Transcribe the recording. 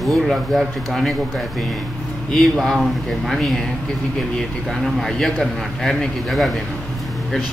लफ्ज़ ठिकाने को कहते हैं। ईवा उनके मानी है किसी के लिए ठिकाना मुहैया करना, ठहरने की जगह देना।